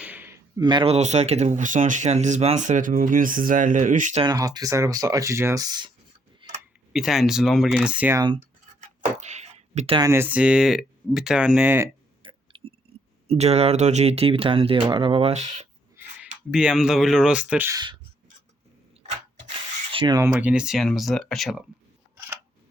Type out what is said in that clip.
Merhaba dostlar, Kedi bu hoş geldiniz. Ben Samet. Bugün sizlerle 3 tane Hot Wheels arabası açacağız. Bir tanesi Lamborghini Sian. Bir tane Gallardo GT, bir tane de araba var. BMW Roadster. Şimdi Lamborghini Sian'ımızı açalım.